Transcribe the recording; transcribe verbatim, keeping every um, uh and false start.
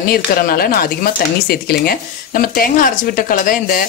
தண்ணி இருக்கிறனால நான் அதிகமாக தண்ணி சேர்த்திக்கலைங்க. நம்ம தேங்காய் அரைச்சி விட்ட கலவை இந்த